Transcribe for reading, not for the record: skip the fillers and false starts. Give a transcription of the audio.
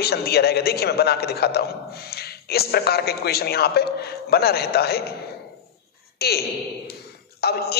दिया रहेगा। देखिए मैं बना के दिखाता हूं, इस प्रकार का इक्वेशन यहाँ पे बना रहता है। ए, अब।